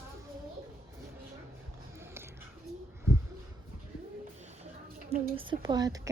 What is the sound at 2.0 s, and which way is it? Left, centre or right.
Music, centre.